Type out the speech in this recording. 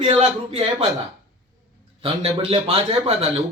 2 લાખ રૂપિયા આપ્યા હતા, 3ને બદલે 5 આપ્યા હતા, એટલે.